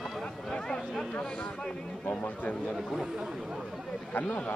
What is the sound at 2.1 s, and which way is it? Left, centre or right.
Speech, left.